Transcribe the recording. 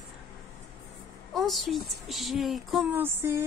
Ensuite, j'ai commencé